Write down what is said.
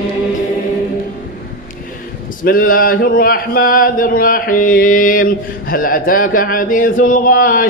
بسم الله الرحمن الرحيم. هل أتاك حديث الغاشية.